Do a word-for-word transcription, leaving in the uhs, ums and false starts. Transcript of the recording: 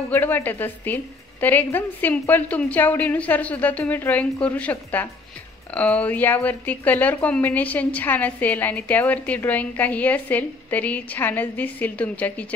अवघड वाटत असतील तर एकदम सिंपल तुमच्या आवडीनुसार सुद्धा तुम्ही ड्रॉइंग करू शकता. यावरती कलर कॉम्बिनेशन छान असेल आणि त्यावरती ड्रॉइंग काही असेल तरी छानच दिसतील तुमच्या किचन.